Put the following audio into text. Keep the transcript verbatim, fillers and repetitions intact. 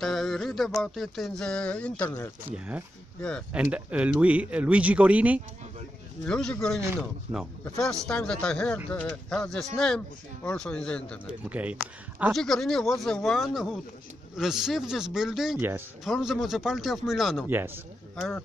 I read about it in the internet. Yeah. Yeah. And uh, Lui, uh, Luigi Gorini? Luigi Gorini, no. No. The first time that I heard, uh, heard this name, also in the internet. Okay. Luigi Gorini was the one who received this building Yes. from the municipality of Milano. Yes. I